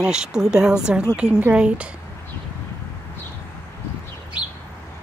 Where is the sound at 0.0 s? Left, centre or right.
Centre.